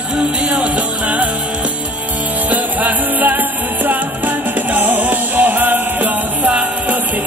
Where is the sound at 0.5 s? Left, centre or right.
Right.